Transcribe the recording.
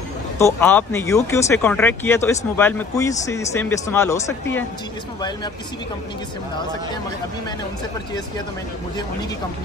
तो आपने UQ से कॉन्ट्रैक्ट किया तो इस मोबाइल में कोई सी सिम भी इस्तेमाल हो सकती है? जी, इस मोबाइल में आप किसी भी कंपनी की सिम डाल सकते हैं, मगर अभी मैंने उनसे परचेज़ किया तो मुझे उन्हीं की कंपनी।